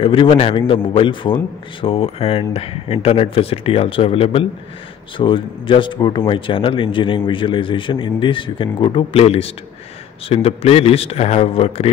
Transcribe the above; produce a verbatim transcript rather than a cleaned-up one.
Everyone having the mobile phone, so and internet facility also available. So just go to my channel Engineering Visualization. In this you can go to playlist. So in the playlist I have uh, created.